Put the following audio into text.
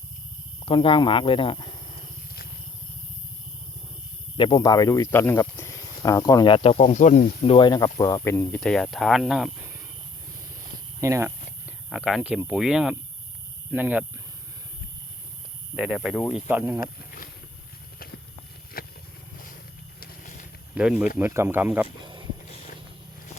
ค่อนข้างมากเลยนะฮะ เดี๋ยวผมพาไปดูอีกตอนหนึงครับ ขออนุญาตเจ้าของสวนด้วยนะครับเพื่อเป็นวิทยาทานนะครับ นี่นะครับ อาการเข็มปุ๋ยนะครับ นั่นครับ เดี๋ยวไปดูอีกตอนหนึงครับ เดินมืดมืดกำกำครับ